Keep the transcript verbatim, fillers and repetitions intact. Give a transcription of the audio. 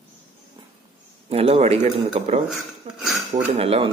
நல்லா வடிகட்டினதுக்கப்புறம் போட்டு நல்லா வந்து.